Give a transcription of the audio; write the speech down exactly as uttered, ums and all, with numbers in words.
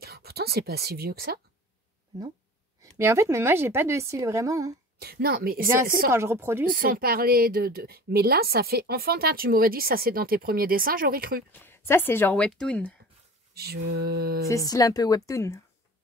Pourtant, c'est pas si vieux que ça. Non. Mais en fait, mais moi, j'ai pas de style vraiment. Hein. Non, mais j'ai un style quand je reproduis. Sans parler de, de... Mais là, ça fait enfantin. Tu m'aurais dit, ça c'est dans tes premiers dessins, j'aurais cru. Ça, c'est genre webtoon. Je... C'est style un peu webtoon.